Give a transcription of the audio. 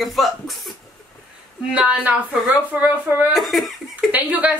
Fucks. Nah, for real, for real, for real. Thank you guys.